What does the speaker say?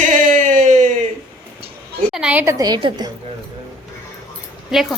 না, এটাতে এটাতে লেখো।